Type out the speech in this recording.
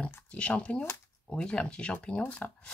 Un petit champignon? Oui, c'est un petit champignon, ça.